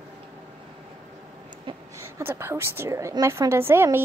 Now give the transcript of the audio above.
That's a poster my friend Isaiah made.